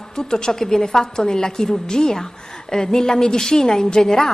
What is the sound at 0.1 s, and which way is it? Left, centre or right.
A woman's voice, centre.